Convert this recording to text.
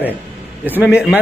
इसमें मैं।